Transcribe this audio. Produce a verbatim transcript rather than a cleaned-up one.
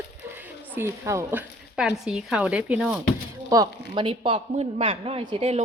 สีเข่าปานสีเข่าเด้พี่น้อง ปอกบันนี้ปอกมื่นหมากน้อยสิได้ล